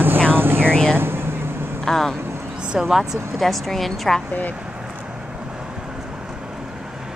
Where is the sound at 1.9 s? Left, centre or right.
Centre.